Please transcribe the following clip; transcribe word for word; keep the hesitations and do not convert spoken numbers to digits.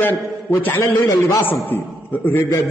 Wajacla leyla libaasantii.